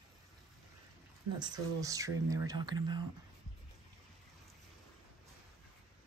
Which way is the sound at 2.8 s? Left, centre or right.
Right.